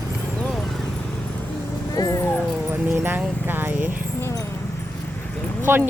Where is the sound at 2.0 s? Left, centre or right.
Left.